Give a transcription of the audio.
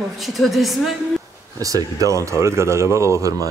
მოვრჩით ოდესმე. ესე იგი დავამთავრეთ გადაღება ყველაფერმა.